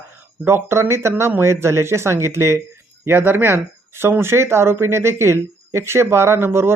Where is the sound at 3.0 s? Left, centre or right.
Right.